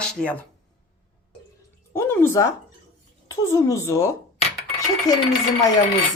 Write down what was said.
Başlayalım. Unumuza tuzumuzu, şekerimizi, mayamızı.